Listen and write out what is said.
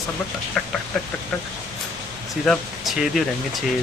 सब टक टक टक टक टक टक सीधा छेद ही रहेंगे, छेद।